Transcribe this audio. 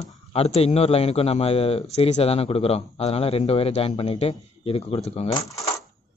அடுத்து இன்னொரு லைனுக்கும் நம்ம சீரீஸாக தானே கொடுக்குறோம், அதனால் ரெண்டு ஒயரை ஜாயின் பண்ணிக்கிட்டு இதுக்கு கொடுத்துக்கோங்க.